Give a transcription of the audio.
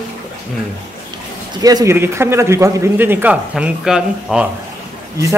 계속 이렇게 카메라 들고 하기도 힘드니까 잠깐.